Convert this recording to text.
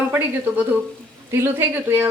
પડી ગયું હતું, બધું ઢીલું થઈ ગયું હતું. એ.